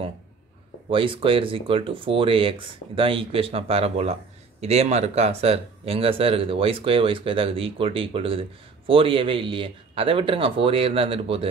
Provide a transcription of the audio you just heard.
Y square is equal to 4ax. இதான் equation of parabola. இதே மாதிரி இருக்கா சார்? எங்கே சார் இருக்குது? Y square Y square தான் இருக்குது, equal to equal இருக்குது. 4ஏவே இல்லையே. அதை விட்டுருங்க, 4a இருந்தால் இருந்துட்டு போகுது.